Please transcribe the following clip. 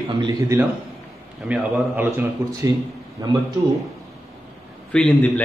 আমি লিখে দিলাম, আমি আবার আলোচনা করছি। Number 2, fill in the.